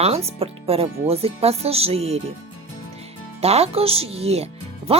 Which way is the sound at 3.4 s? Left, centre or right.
Right.